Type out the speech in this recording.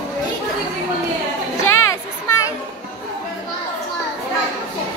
Jess, smile.